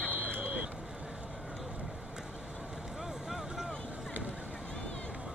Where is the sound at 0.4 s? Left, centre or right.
Right.